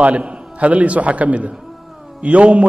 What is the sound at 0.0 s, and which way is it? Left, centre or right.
A man's voice, right.